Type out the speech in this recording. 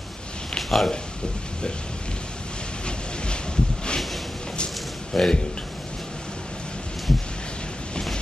All right. Good. Very good.